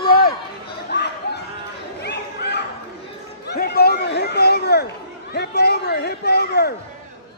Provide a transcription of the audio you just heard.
Right. Hip over, hip over, hip over, hip over.